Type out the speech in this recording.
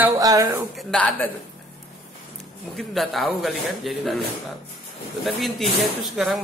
Tahu, enggak ada. Mungkin udah tahu kali kan, jadi enggak ada yang tahu. Tetapi intinya itu sekarang.